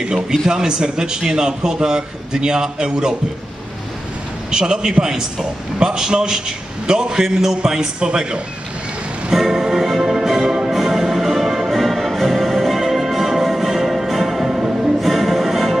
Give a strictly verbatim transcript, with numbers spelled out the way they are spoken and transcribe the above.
Witamy serdecznie na obchodach Dnia Europy. Szanowni Państwo, baczność do hymnu państwowego.